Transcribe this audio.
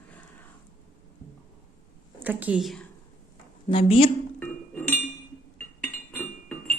Такий набір.